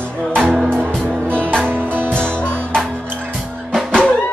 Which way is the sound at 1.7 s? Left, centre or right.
Right.